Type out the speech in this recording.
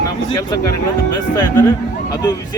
ನಮ್ಮ ಕೆಲಸ ಕಾರ್ಯಗಳನ್ನು ಮೆಚ್ತಾ ಇದ್ದಾರೆ. ಅದು ವಿಶೇಷ.